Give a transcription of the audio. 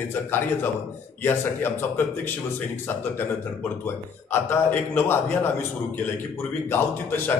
कार्य जावं यासाठी आमचा प्रत्येक शिवसैनिक सातत्यानं धडपडतोय. आता एक नवं अभियान आम्ही सुरू केलंय की पूर्वी गाव तिथं शाखा.